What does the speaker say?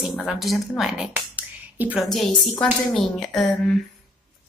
Mas há muita gente que não é, né? E pronto, é isso. E quanto a mim,